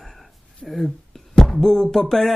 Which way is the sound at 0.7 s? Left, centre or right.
Centre.